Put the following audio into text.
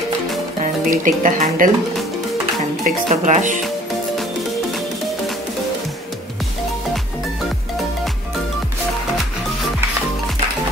And we'll take the handle and fix the brush.